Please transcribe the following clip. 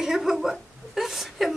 हे भगवान, हे।